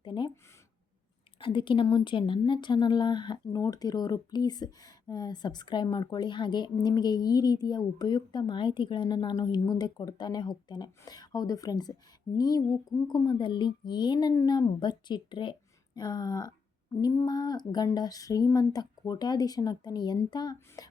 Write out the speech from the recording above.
ಹೋಗ್ತೇನೆ. ಅದಕ್ಕಿಂತ ಮುಂಚೆ ನನ್ನ ಚಾನಲ್ನ ನೋಡ್ತಿರೋರು ಪ್ಲೀಸ್ ಸಬ್ಸ್ಕ್ರೈಬ್ ಮಾಡ್ಕೊಳ್ಳಿ. ಹಾಗೆ ನಿಮಗೆ ಈ ರೀತಿಯ ಉಪಯುಕ್ತ ಮಾಹಿತಿಗಳನ್ನು ನಾನು ಇನ್ಮುಂದೆ ಕೊಡ್ತಾನೆ ಹೋಗ್ತೇನೆ. ಹೌದು ಫ್ರೆಂಡ್ಸ್, ನೀವು ಕುಂಕುಮದಲ್ಲಿ ಏನನ್ನು ಬಚ್ಚಿಟ್ಟರೆ ನಿಮ್ಮ ಗಂಡ ಶ್ರೀಮಂತ ಕೋಟ್ಯಾಧೀಶನಾಗ್ತಾನೆ, ಎಂಥ.